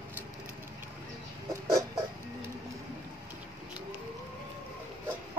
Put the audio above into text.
(no speech)